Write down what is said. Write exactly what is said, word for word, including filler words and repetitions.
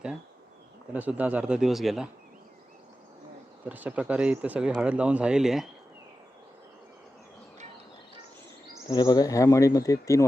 त्या त्यालासुद्धा आज अर्धा दिवस गेला. तर अशा प्रकारे इथे सगळी हळद लावून झालेली आहे. तर हे बघा, ह्या माळीमध्ये तीन.